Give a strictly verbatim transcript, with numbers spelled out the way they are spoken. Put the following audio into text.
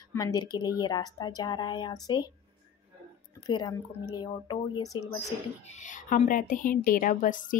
मंदिर के लिए ये रास्ता जा रहा है यहाँ से। फिर हमको मिली ऑटो, ये सिल्वर सिटी। हम रहते हैं डेरा बस्सी।